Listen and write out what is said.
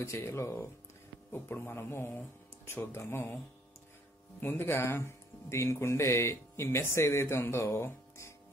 చేయాలో ఇప్పుడు మనము చూద్దాము. ముందుగా దీనికి ఉండే ఈ మెస్ ఏదైతే ఉందో.